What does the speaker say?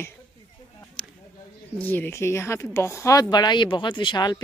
ये देखिए यहाँ पे बहुत बड़ा, ये बहुत विशाल।